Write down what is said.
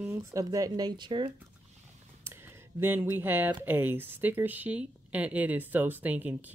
Of that nature. Then we have a sticker sheet, and it is so stinking cute.